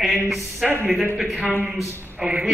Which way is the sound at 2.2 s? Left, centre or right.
Centre.